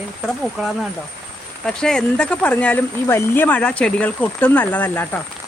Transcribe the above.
എത്ര പൂക്കളാന്ന് കണ്ടോ. പക്ഷേ എന്തൊക്കെ പറഞ്ഞാലും ഈ വലിയ മഴ ചെടികൾക്ക് ഒട്ടും നല്ലതല്ല കേട്ടോ.